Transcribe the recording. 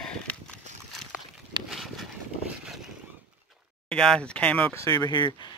Hey guys, it's Camo Kasuba here.